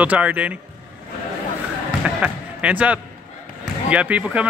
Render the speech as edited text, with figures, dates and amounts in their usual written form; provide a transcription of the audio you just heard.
Still tired, Danny? Hands up. You got people coming.